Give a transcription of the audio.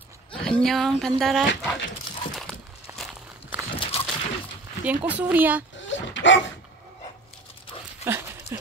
안녕, 반달아. 얜 꼬수리야.